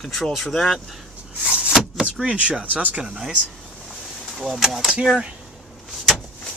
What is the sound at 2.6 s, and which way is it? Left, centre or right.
Speech, right.